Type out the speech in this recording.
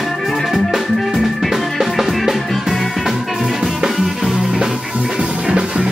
(no speech)